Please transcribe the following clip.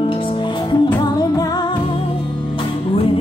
And darling, I will.